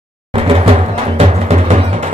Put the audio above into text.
(no speech)